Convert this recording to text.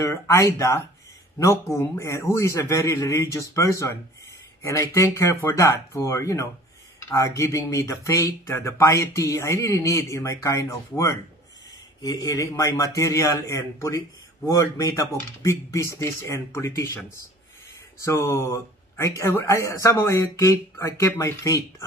Ida Nocum, who is a very religious person, and I thank her for that, for, you know, giving me the faith, the piety I really need in my kind of world, in my material and world made up of big business and politicians. So I somehow I kept my faith.